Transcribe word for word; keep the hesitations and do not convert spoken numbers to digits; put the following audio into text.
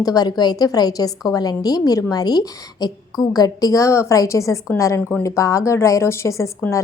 వరకు అయితే ఫ్రై చేసుకోవాలండి. మీరు మరీ ఎక్కువ గట్టిగా ఫ్రై చేసేసుకున్నారనుకోండి, బాగా డ్రై రోస్ట్ చేసేసుకున్నారు.